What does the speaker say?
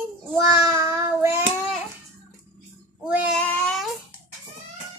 Wa, we, we.